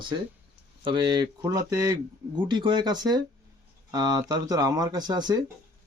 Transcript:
আছে, তবে খুলনাতে গুটি কয়েক আছে, তার ভিতর আমার কাছে আছে।